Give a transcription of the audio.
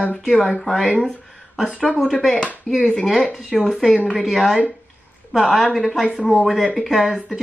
of duochromes. I struggled a bit using it, as you'll see in the video, but I am going to play some more with it because the